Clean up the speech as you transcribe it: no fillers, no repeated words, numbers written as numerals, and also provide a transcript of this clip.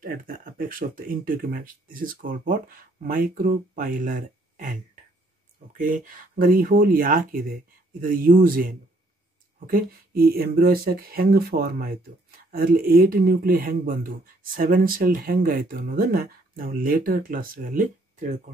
At the apex of the integument. This is called what? Micropylar end. Okay, ಹಂಗಾರೆ ಈ hole ಯಾಕಿದೆ, ಇದರ use ಏನು? Okay, ಈ ಎಂಬ್ರಿಯೋಸ್ಯಾಕ್ ಹೆಂಗೆ ಫಾರ್ಮ್ ಆಯಿತು, ಅದರಲ್ಲಿ 8 ನ್ಯೂಕ್ಲಿಯೈ ಹೆಂಗೆ ಬಂದು, 7 ಸೆಲ್ ಹೆಂಗಾಯಿತು ಅನ್ನೋದನ್ನು ನಾವು ಲೇಟರ್ ಕ್ಲಾಸ್ಗಳಲ್ಲಿ ತಿಳ್ಕೊಂಡು.